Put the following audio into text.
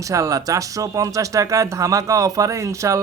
ইনশাল্লাহ 450 টাকায় ধামাকা অফারে ইনশাল্লাহ।